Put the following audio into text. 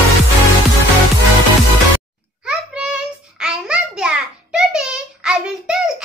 Hi friends, I am Adya. Today I will tell